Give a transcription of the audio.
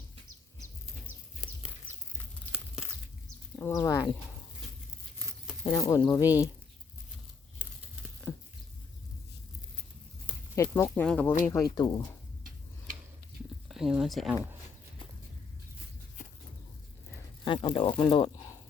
เอามาหวาน ให้นางอ่อนบ่มี เห็ดมกหยังกับบ่มีพออีตู่ อันนี้มันสิเอา หักเอาดอกมันโลด